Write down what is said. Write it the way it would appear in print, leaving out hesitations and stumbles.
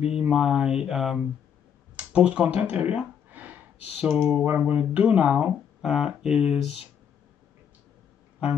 Be my post content area. So what I'm going to do now is I'm